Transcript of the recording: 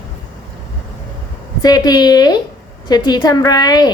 เศรษฐี เศรษฐีทำไร